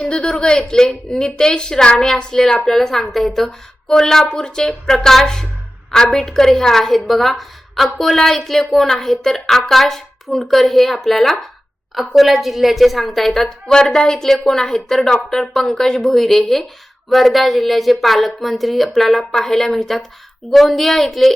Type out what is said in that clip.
सिंधुदुर्ग इथले नितेश राणे असलेलं आपल्याला सांगता येतं. कोल्हापूरचे प्रकाश आबिटकर हे आहेत बघा. अकोला इथले कोण आहेत तर आकाश फुंडकर हे आपल्याला अकोला जिल्ह्याचे सांगता येतात. वर्धा इथले कोण आहेत तर डॉक्टर पंकज भोईरे हे वर्धा जिल्ह्याचे पालकमंत्री आपल्याला पाहायला मिळतात. गोंदिया इथले.